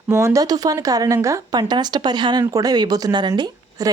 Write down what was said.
మోందా తుఫాను కారణంగా పంట నష్ట పరిహారాన్ని కూడా వేయబోతున్నారండి.